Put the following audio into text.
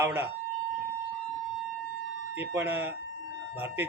ચાવડા એ પણ ભારતીય.